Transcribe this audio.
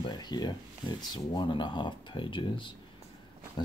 Here. It's 1.5 pages.